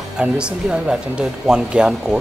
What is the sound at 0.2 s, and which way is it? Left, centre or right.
Speech, right.